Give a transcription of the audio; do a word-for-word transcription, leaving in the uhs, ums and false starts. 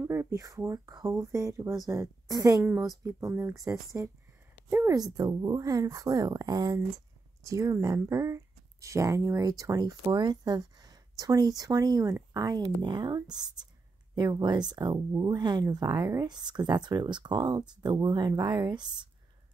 Remember before COVID was a thing most people knew existed, there was the Wuhan flu. And do you remember January twenty-fourth of twenty twenty when I announced there was a Wuhan virus? 'Cause that's what it was called, the Wuhan virus.